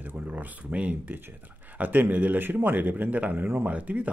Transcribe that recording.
Con i loro strumenti, eccetera. Al termine della cerimonia riprenderanno le normali attività.